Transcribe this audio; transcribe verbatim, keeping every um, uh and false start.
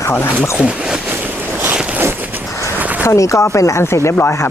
เขานะครับมาคุม เท่านี้ก็เป็นอันเสร็จเรียบร้อยครับ